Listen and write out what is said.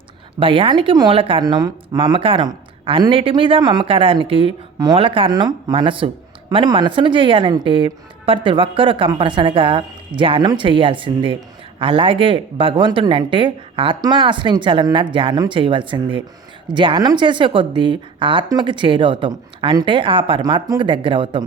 భయానికి మూల కారణం మమకారం. అన్నిటి మీద మమకారానికి మూల కారణం మనసు. మరి మనసును చేయాలంటే ప్రతి ఒక్కరూ కంపల్సరిగా ధ్యానం చేయాల్సిందే. అలాగే భగవంతుడిని అంటే ఆత్మ ఆశ్రయించాలన్నా ధ్యానం చేయవలసిందే. ధ్యానం చేసే కొద్దీ ఆత్మకి చేరవుతాం, అంటే ఆ పరమాత్మకి దగ్గర అవుతాం.